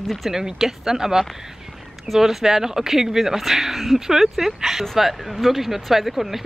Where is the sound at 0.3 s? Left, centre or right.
Centre.